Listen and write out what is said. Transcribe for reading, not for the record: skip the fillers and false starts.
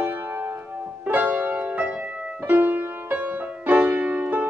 (no speech)